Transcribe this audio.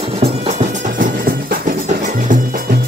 (no speech)